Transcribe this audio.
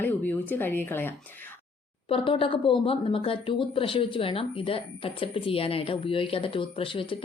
ഉപയോഗിച്ച് കഴുകിക്കളയാം. പുറത്തോട്ടൊക്കെ പോകുമ്പം നമുക്ക് ടൂത്ത് ബ്രഷ് വെച്ച് വേണം ഇത് ടച്ചപ്പ് ചെയ്യാനായിട്ട്. ഉപയോഗിക്കാത്ത ടൂത്ത് ബ്രഷ് വെച്ച്.